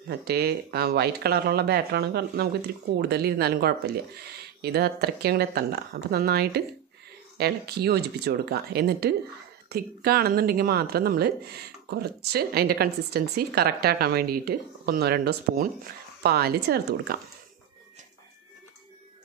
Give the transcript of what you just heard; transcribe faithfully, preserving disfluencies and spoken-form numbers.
മറ്റേ വൈറ്റ് കളറിലുള്ള ബാറ്ററാണ് നമുക്ക് ഇത്തിരി കൂടുതലിരുന്നാലും കുഴപ്പമില്ല, ഇത് അത്രയ്ക്ക് അങ്ങോട്ട് എത്തണ്ട. അപ്പോൾ നന്നായിട്ട് ഇളക്കി യോജിപ്പിച്ച് കൊടുക്കുക. എന്നിട്ട് തിക്കാണെന്നുണ്ടെങ്കിൽ മാത്രം നമ്മൾ കുറച്ച് അതിന്റെ കൺസിസ്റ്റൻസി കറക്റ്റാക്കാൻ വേണ്ടിയിട്ട് ഒന്നോ രണ്ടോ സ്പൂൺ പാല് ചേർത്ത് കൊടുക്കാം.